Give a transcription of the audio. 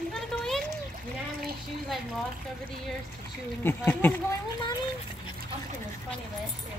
You want to go in? You know how many shoes I've lost over the years to chewing? You want to go in with mommy? Pumpkin was funny last year.